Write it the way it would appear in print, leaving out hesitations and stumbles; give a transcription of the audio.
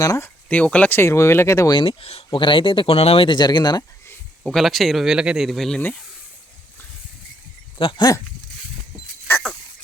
ఇది 1,20,000కైతే పోయింది. ఒక రైతు అయితే కొనడం అయితే జరిగిందన్న. 1,20,000కైతే ఇది వెళ్ళింది.